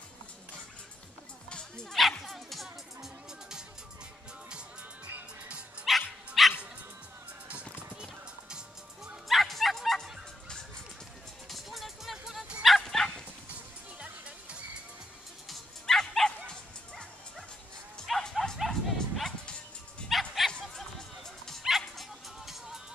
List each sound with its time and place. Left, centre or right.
1.5 s bow-wow: left
1.9 s music: centre
5.9 s dog: centre
8.0 s music: centre
9.3 s bow-wow: centre
11.4 s music: centre
12.6 s bow-wow: centre
13.5 s music: right
15.4 s dog: centre
16.0 s bow-wow: centre
18.0 s bow-wow: centre
18.4 s bow-wow: centre
20.1 s music: centre